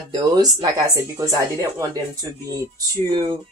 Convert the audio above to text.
Those, like I said, because I didn't want them to be too